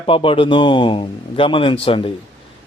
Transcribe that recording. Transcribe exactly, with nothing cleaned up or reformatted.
లేపబడును. గమనించండి.